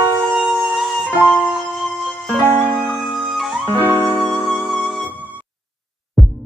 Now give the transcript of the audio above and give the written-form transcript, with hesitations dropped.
(no speech)